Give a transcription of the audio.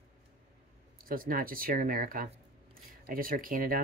So it's not just here in America. I just heard Canada.